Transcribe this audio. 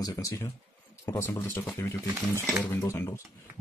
As you can see here, how to assemble this type of heavy duty hinge door windows and doors.